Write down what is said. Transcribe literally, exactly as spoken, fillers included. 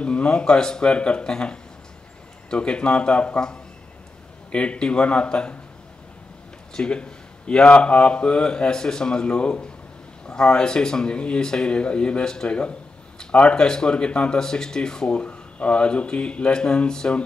नौ का स्क्वायर करते हैं तो कितना आता है आपका, एट्टी वन आता है, ठीक है। या आप ऐसे समझ लो, हाँ ऐसे ही समझेंगे, ये सही रहेगा, ये बेस्ट रहेगा। आठ का स्क्वायर कितना आता है, सिक्सटी फोर, जो कि less than seventy.